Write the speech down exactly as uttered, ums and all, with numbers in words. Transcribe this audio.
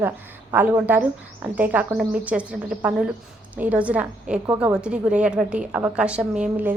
పాల్గొంటారు. అంతేకాకుండా మీరు చేస్తున్నటువంటి పనులు ఈ రోజున ఎక్కువగా ఒత్తిడి గురయ్యేటువంటి అవకాశం ఏమీ లేదు.